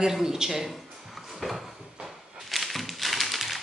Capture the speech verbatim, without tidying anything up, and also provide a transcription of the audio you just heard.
Vernice.